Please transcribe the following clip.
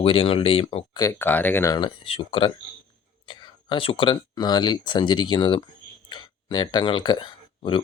സൗകര്യങ്ങളുടെയും ഒക്കെ കാരകനാണ് ശുക്രൻ. ആ ശുക്രൻ നാലിൽ സഞ്ചരിക്കുന്നതും നേട്ടങ്ങൾക്ക് ഒരു